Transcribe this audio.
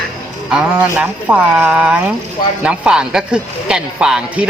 น้ำฝาง น้ำฝางก็คือแก่นฝางที่